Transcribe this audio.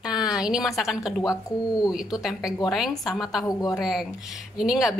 Nah, ini masakan keduaku, itu tempe goreng sama tahu goreng. Ini nggak.